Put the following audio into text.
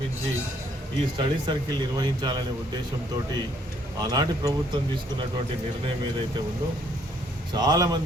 ఈ study circle నిర్వహించాలనే ఉద్దేశంతో ఆనాటి ప్రభుత్వం తీసుకున్నటువంటి నిర్ణయం ఏదైతే ఉందో చాలామంది.